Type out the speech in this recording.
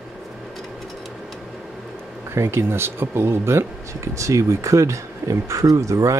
Cranking this up a little bit. As you can see, we could improve the